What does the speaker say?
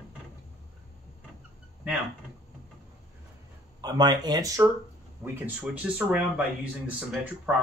Now, my answer, we can switch this around by using the symmetric